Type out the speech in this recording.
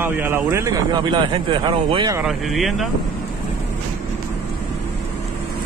Villa Laureles, que aquí una pila de gente dejaron huella, ahora es vivienda.